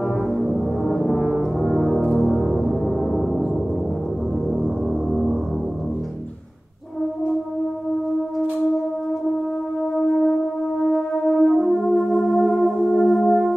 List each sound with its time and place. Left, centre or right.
0.4 s brass instrument: centre
2.2 s music: centre
10.2 s brass instrument: centre